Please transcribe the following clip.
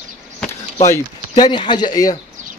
طيب تاني حاجة إيه؟